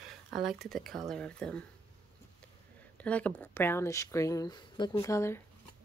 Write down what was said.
I liked the color of them. They're like a brownish green looking color.